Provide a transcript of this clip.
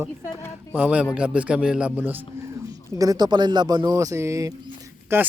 Mamaya mag-harvest kami ng labanos. Ganito pala yung labanos eh.